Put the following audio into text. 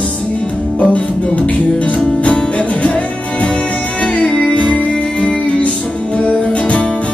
Sea of no cares. And hey, somewhere.